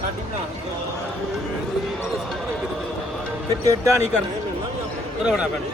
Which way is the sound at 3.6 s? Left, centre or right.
Centre.